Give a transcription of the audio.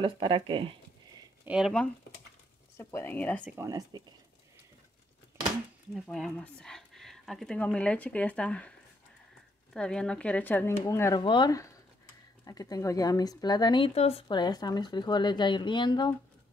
Para que hervan. Se pueden ir así con el sticker. Les voy a mostrar. Aquí tengo mi leche que ya está. Todavía no quiere echar ningún hervor. Aquí tengo ya mis platanitos. Por allá están mis frijoles ya hirviendo.